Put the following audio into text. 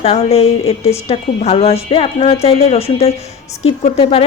তাহলে এর টেস্টটা খুব ভালো আসবে। আপনারা চাইলে রসুনটা স্কিপ করতে পারেন।